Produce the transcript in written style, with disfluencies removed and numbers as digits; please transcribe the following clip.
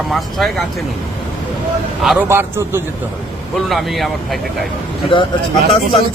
মাস ছয়েক আছেন উনি, আরো বার 14 যেতে হবে। বলুন, আমি আমার ফ্লাইটে টাইম। 27 তারিখ।